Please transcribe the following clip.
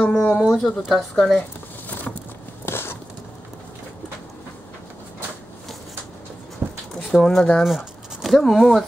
もうちょっと足すかね。そんなダメ。でももう。